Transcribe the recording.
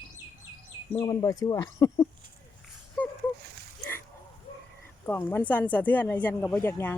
มือมันบ่ชั่ว กล่องมันสั่นสะเทือนเลยฉันก็บ่อยากย่าง